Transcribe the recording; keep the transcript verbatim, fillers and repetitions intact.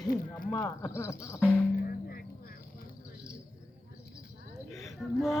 அம்மா அம்மா.